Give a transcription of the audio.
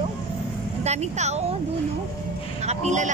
Ang daming tao doon, no? Nakapila.